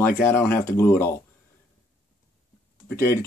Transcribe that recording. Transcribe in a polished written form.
Like that, I don't have to glue at all. Potato